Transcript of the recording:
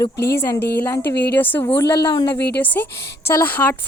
Please అండి, ఇలాంటి videos, ఊర్లల్లో ఉన్న వీడియోసే చాలా హార్ట్.